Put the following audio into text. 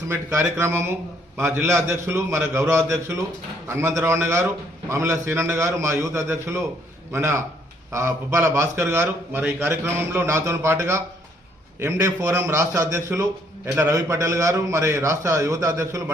Meet కార్యక్రమము మా జిల్లా అధ్యక్షులు, మన గౌరవ అధ్యక్షులు హనుమంతరావు అన్న గారు, మామిల సీనన్న గారు, మా యూత్ అధ్యక్షులు మన పుప్పాల భాస్కర్ గారు. మరి ఈ కార్యక్రమంలో నాతో పాటుగా ఎండి ఫోరం రాష్ట్ర అధ్యక్షులు ఎడ్ల రవి పటేల్ గారు, మరి రాష్ట్ర యువత అధ్యక్షులు.